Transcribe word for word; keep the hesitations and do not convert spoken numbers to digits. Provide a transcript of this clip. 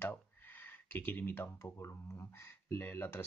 Que quiere imitar un poco lo, la.